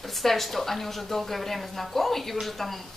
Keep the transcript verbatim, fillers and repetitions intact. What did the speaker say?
Представить, что они уже долгое время знакомы и уже там.